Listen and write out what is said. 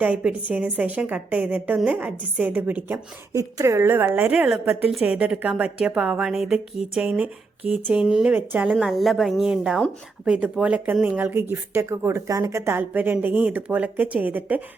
പിടിച്ചതിന് ശേഷം cut ചെയ്തിട്ടൊന്ന് adjust ചെയ്ത് പിടിക്കാം. ഇത്രയേ ഉള്ളൂ. വളരെ എളുപ്പത്തിൽ ചെയ്തെടുക്കാൻ പറ്റിയ പാവാണ് ഇത്. കീ ചെയിനിൽ വെച്ചാൽ നല്ല ഭംഗിയുണ്ടാവും. അപ്പോൾ ഇതുപോലൊക്കെ നിങ്ങൾക്ക് ഗിഫ്റ്റൊക്കെ കൊടുക്കാനൊക്കെ താല്പര്യം ഉണ്ടെങ്കിൽ ഇതുപോലൊക്കെ ചെയ്തിട്ട്